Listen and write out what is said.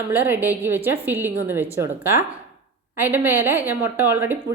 നമ്മൾ റെഡിയാക്കി വെച്ച ഫില്ലിംഗ് ഒന്ന് വെച്ച് കൊടുക്കുക. അതിന്റെ മേലെ ഞാൻ മുട്ട ഓൾറെഡി